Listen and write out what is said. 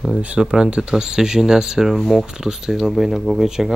Supranti tas žinias ir mokslus, tai labai neblogai čia.